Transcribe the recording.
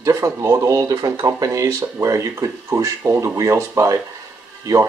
Different model, different companies where you could push all the wheels by your